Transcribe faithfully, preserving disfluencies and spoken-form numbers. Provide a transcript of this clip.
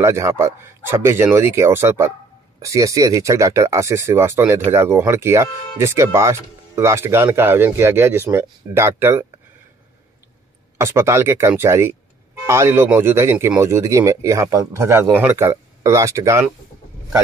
जहां पर छब्बीस जनवरी के अवसर पर सीएचसी अधीक्षक डॉक्टर आशीष श्रीवास्तव ने ध्वजारोहण किया, जिसके बाद राष्ट्रगान का आयोजन किया गया, जिसमें डॉक्टर, अस्पताल के कर्मचारी आदि लोग मौजूद हैं, जिनकी मौजूदगी में यहां पर ध्वजारोहण कर राष्ट्रगान।